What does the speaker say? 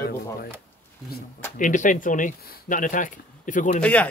In defence only, not in attack. If you're going in, Yeah.